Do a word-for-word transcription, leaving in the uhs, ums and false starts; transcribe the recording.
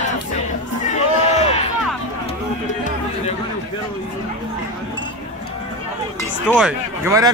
Стой! Говорят.